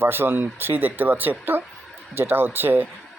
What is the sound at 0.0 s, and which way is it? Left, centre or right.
Speech, right.